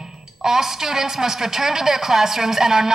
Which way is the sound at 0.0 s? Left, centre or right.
Centre.